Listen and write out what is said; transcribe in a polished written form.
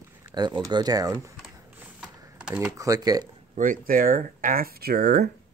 And it will go down. And you click it right there after.